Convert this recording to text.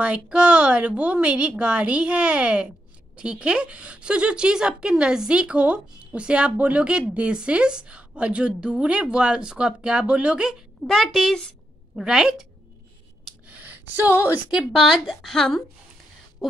My car, वो मेरी गाड़ी है। ठीक है, सो जो चीज़ आपके नज़दीक हो उसे आप बोलोगे this is, और जो दूर है वो उसको आप क्या बोलोगे? That is, right. सो उसके बाद हम